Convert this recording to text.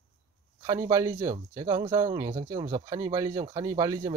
카니발리즘. 제가 항상 영상 찍으면서 카니발리즘, 카니발리즘.